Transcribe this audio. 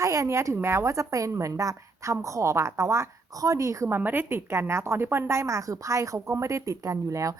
อันเนี้ยถึงแม้ว่าจะเป็นเหมือนแบบทำขอบอะแต่ว่าข้อดีคือมันไม่ได้ติดกันนะ ตอนที่เปิ้ลได้มาคือไพ่เขาก็ไม่ได้ติดกันอยู่แล้ว